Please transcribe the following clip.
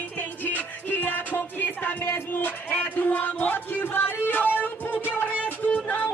Entendi que a conquista mesmo é do amor que vale ouro, porque o resto não.